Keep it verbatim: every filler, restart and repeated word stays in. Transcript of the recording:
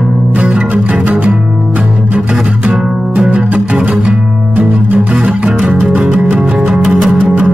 (no speech)